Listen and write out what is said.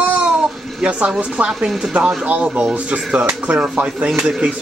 Yes, I was clapping to dodge all of those, just to clarify things in case